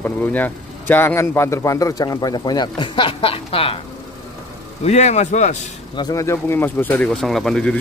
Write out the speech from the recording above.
80-nya. Jangan banter-banter, jangan banyak-banyak. Oh iya Mas Bos, langsung aja hubungi Mas Bos dari 0877.